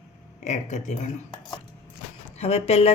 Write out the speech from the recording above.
Add કરી દેવાનો. હવે પહેલાં.